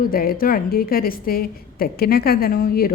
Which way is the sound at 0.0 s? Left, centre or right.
Left.